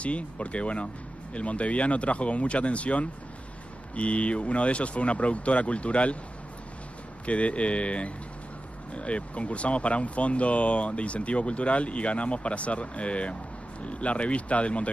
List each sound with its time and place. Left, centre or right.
0.0 s speech: left
7.2 s speech: left